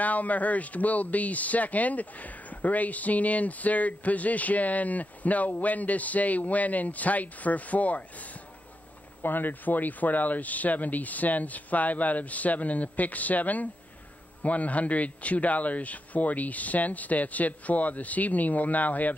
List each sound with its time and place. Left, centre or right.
0.0 s speech: left
9.2 s speech: left